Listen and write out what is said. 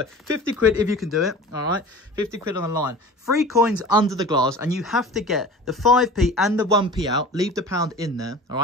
50 quid if you can do it, all right? 50 quid on the line. 3 coins under the glass, and you have to get the 5p and the 1p out. Leave the pound in there, all right?